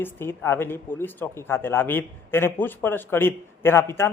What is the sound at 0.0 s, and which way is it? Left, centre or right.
Speech, centre.